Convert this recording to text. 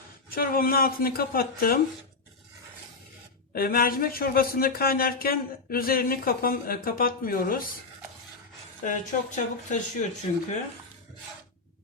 Çorbamın altını kapattım. Mercimek çorbasını kaynarken üzerini kapatmıyoruz. Çok çabuk taşıyor çünkü.